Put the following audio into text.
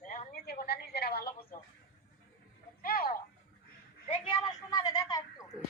এখন নিজে গোটা নিজেরা ভালো বুঝো, বুঝছো? দেখি আমার সোনারে দেখা একটু।